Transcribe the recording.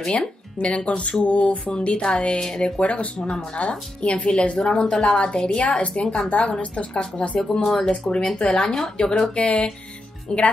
Bien. Vienen con su fundita de cuero, que es una monada. Y en fin, les dura un montón la batería. Estoy encantada con estos cascos. Ha sido como el descubrimiento del año. Yo creo que gracias.